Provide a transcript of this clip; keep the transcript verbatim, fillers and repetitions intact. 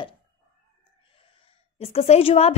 इसका सही जवाब।